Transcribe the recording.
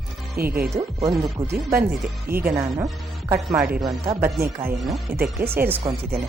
ಈಗ ಇದು ಒಂದು ಕುದಿ ಬಂದಿದೆ. ಈಗ ನಾನು ಕಟ್ ಮಾಡಿರುವಂಥ ಬದನೆಕಾಯನ್ನು ಇದಕ್ಕೆ ಸೇರಿಸ್ಕೊತಿದ್ದೇನೆ.